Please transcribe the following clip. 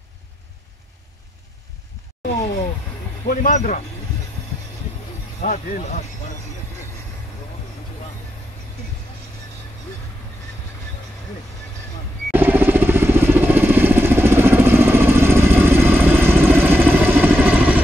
Pune mandra. Hadi, hadi.